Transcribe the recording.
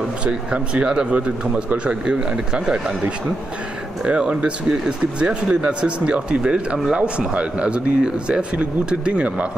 Kein Psychiater würde Thomas Gottschalk irgendeine Krankheit andichten. Und es gibt sehr viele Narzissten, die auch die Welt am Laufen halten, also die sehr viele gute Dinge machen.